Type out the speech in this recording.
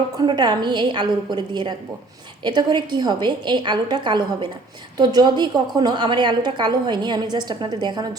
খণ্ডটা আমি এই আলুর উপরে দিয়ে রাখবো। এতে করে কি হবে, এই আলুটা কালো হবে না। তো যদি কখনো আমার এই আলুটা কালো হয়নি, আমি জাস্ট আপনাদের দেখানোর